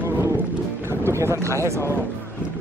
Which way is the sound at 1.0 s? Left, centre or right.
Right.